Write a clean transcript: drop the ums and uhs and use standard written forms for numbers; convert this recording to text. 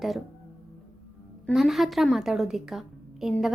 ನನ್ನ ಹತ್ರ ಮಾತಾಡೋದಿಕ್ಕ ಎಂದವ.